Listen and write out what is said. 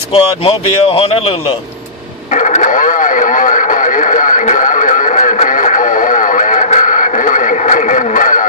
Squad, Mobile, Honolulu. All right, Mod Squad, you sound good. I've been listening to you for a while, man. You've been kicking butt.